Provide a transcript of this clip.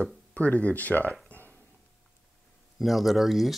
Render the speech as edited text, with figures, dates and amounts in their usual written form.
A pretty good shot. Now that our yeast